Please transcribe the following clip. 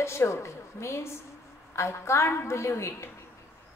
शेवटी means I can't believe it.